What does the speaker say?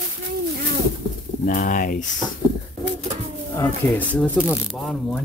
Nice. Okay, so let's open up the bottom one.